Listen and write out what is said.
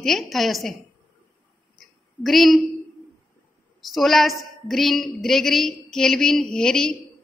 રીતે થઈ હશે. Green Solace, Green Gregory, Kelvin, Harry.